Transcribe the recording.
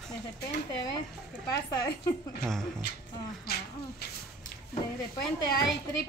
De repente, a ver qué pasa. Ajá. Ajá. De repente hay triple.